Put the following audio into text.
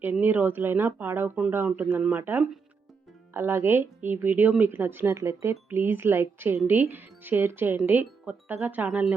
ఎన్ని రోజులైనా పాడవకుండా ఉంటుందన్నమాట. అలాగే ఈ వీడియో మీకు నచ్చినట్లయితే ప్లీజ్ లైక్ చేయండి, షేర్ చేయండి. కొత్తగా ఛానల్ని